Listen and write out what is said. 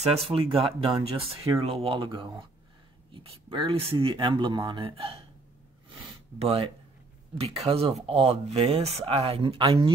Successfully got done just here a little while ago. You can barely see the emblem on it, but because of all this, I knew.